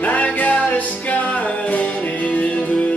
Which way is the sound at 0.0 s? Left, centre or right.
Left.